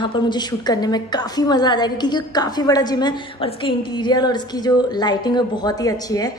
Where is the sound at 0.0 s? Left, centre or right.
Centre.